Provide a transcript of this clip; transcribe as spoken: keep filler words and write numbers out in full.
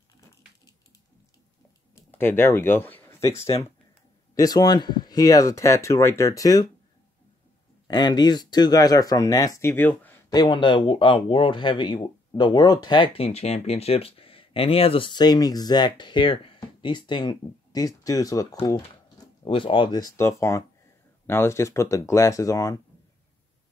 Okay, there we go. Fixed him. This one, he has a tattoo right there too. And these two guys are from Nastyville. They won the uh, World Heavy, the World Tag Team Championships. And he has the same exact hair. These thing, these dudes look cool with all this stuff on. Now let's just put the glasses on.